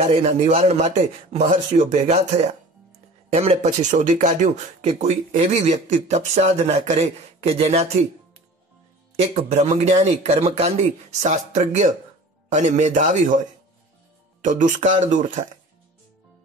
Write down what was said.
ત્યારે એના નિવારણ માટે મહર્ષિઓ ભેગા થયા. એમણે પછી શોધી કાઢ્યું કે કોઈ એવી વ્યક્તિ તપ સાધના કરે કે જેનાથી એક બ્રહ્મજ્ઞાની, કર્મકાંડી, શાસ્ત્રજ્ઞ અને મેધાવી હોય તો દુષ્કાળ દૂર થાય.